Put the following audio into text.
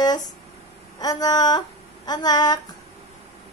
Ano, anak?